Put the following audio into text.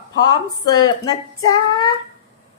พร้อมเสิร์ฟนะจ๊ะ